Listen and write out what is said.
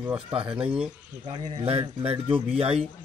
व्यवस्था है नहीं है। लाइट जो भी आई।